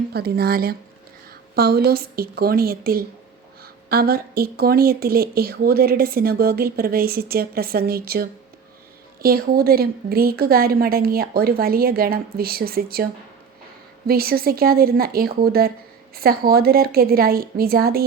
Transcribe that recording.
14. പൗലോസ് ഇക്കോണിയത്തിൽ. അവർ ഇക്കോണിയത്തിലെ യഹൂദരുടെ സിനഗോഗിൽ പ്രവേശിച്ച് പ്രസംഗിച്ചു. യഹൂദരും ഗ്രീക്കുകാരുമടങ്ങിയ ഒരു വലിയ ഗണം വിശ്വസിച്ചു. വിശ്വസിക്കാതിരുന്ന യഹൂദർ സഹോദരർക്കെതിരായി വിജാതീയരുടെ.